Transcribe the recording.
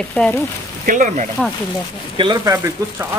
చెప్పారు. Killer madam. Killer. Killer fabric చాలా.